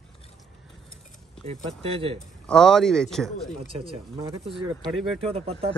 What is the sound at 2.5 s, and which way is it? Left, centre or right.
A man's voice, centre.